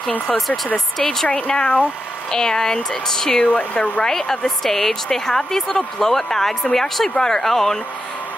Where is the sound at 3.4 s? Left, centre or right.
Left.